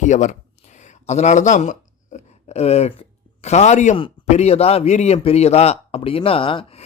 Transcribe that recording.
அதனால தான் காரியம் பெரியதா வீரியம் பெரியதா அப்படின்னா,